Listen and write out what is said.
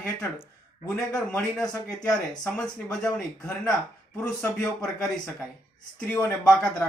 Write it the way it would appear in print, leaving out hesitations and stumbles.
હેઠળ ગુનેગાર મળી ન શકે ત્યારે સમન્સની બજાવણી ઘરના પુરુષ સભ્યો ઉપર કરી શકાય, સ્ત્રીઓને બાકાત.